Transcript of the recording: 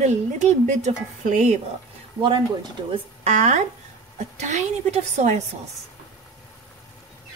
A little bit of a flavor, what I'm going to do is add a tiny bit of soy sauce.